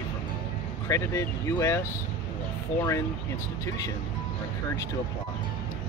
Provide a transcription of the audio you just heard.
From an accredited U.S. or foreign institution are encouraged to apply.